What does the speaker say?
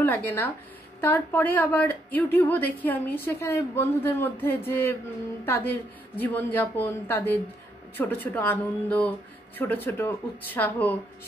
লাগে না। তারপরে আবার ইউটিউবও দেখি আমি, সেখানে বন্ধুদের মধ্যে যে তাদের জীবনযাপন, তাদের ছোট ছোট আনন্দ, ছোট ছোট উৎসাহ।